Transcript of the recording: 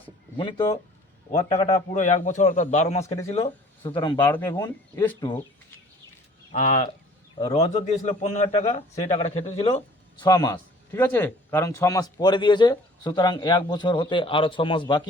গুণিত ওর টাকাটা পুরো এক বছর অর্থাৎ 12 মাস কেটেছিল, সুতরাং 12 দিয়ে গুণ is to. আর রজত দিয়েছিল 15,000 টাকা, সেই টাকাটা খেটেছিল 6 মাস, ঠিক আছে, কারণ 6 মাস পরে দিয়েছে, সুতরাং এক বছর হতে আরও 6 মাস বাকি।